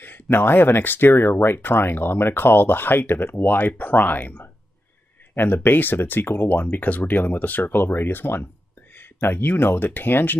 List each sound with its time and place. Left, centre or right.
0.0 s speech: left